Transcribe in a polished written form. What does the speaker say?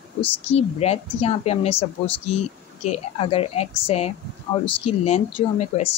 उसकी ब्रेथ यहाँ पे हमने सपोज़ की कि अगर x है और उसकी लेंथ जो हमें क्वेश्चन।